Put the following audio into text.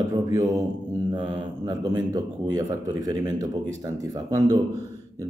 Proprio un argomento a cui ha fatto riferimento pochi istanti fa. Quando nel